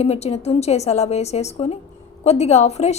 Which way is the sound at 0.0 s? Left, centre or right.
Left.